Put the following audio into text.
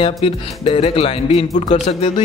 या फिर direct line भी इनपुट कर सकते हैं। तो।